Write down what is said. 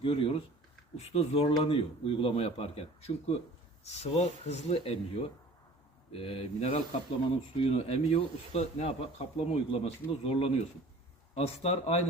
Görüyoruz. Usta zorlanıyor uygulama yaparken. Çünkü sıvı hızlı emiyor. Mineral kaplamanın suyunu emiyor. Usta ne yapar? Kaplama uygulamasında zorlanıyorsun. Astar aynı.